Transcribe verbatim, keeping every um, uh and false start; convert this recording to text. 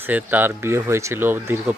তার বিয়ে হয়েছিল দীর্ঘ।